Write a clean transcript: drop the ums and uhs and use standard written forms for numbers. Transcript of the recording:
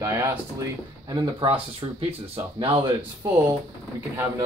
Diastole, and then the process repeats itself. Now that it's full, we can have another.